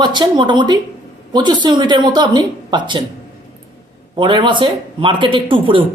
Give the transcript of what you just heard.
পাচ্ছেন? মোটামুটি 2500 ইউনিটের মতো আপনি পাচ্ছেন। পরের মাসে মার্কেট একটু উপরে।